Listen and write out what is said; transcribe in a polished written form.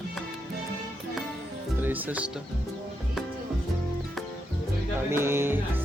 63. आणि.